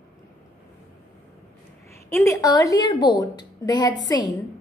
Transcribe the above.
In the earlier boat they had seen